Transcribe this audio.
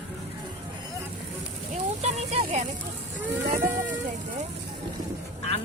এই উঁচা নিচা কেন? একটু লেভেল যাইতে।